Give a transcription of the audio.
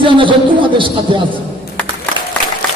এখন তোমাদের সাথে আছে।